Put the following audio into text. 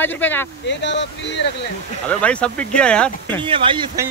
5 रुपए का। एक आप अपने लिए रख लें। अबे भाई सब बिक गया यार। नहीं है भाई, ये सही।